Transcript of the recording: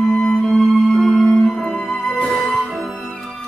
(no speech)